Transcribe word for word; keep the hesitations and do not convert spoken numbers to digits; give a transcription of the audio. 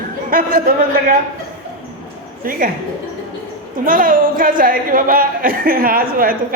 समजलं का? ठीक आहे. तुम्हाला ओळखायचं आहे की बाबा हा जो आहे तो.